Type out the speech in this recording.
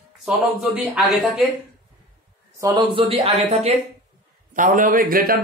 চলক যদি আগে থাকে, চলক যদি আগে থাকে তাহলে হবে গ্রেটার।